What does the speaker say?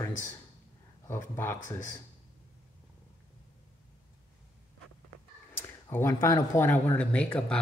Of boxes. One final point I wanted to make about